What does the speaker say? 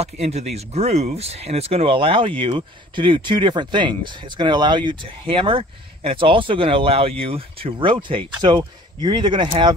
Into these grooves, and it's going to allow you to do two different things. It's going to allow you to hammer, and it's also going to allow you to rotate. So you're either going to have